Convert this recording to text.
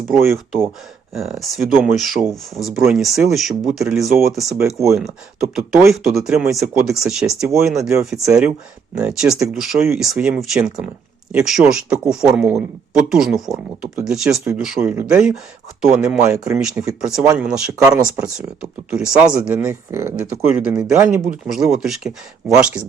Зброї, хто свідомо йшов в Збройні сили, щоб бути реалізовувати себе як воїна. Тобто той, хто дотримується кодекса честі воїна для офіцерів, чистих душою і своїми вчинками. Якщо ж таку формулу, потужну формулу, тобто для чистої душою людей, хто не має кармічних відпрацювань, вона шикарно спрацює. Тобто турісази для них, для такої людини ідеальні будуть, можливо, трішки важкість.